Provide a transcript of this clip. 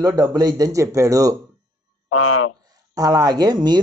డబ్బులు అయిద్దని చెప్పాడు. అలాగే మీరు.